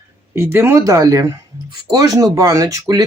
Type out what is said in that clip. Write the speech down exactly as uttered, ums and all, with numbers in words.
Йдемо далі. В кожну баночку.